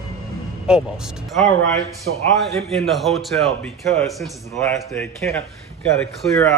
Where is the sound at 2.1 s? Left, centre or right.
Right.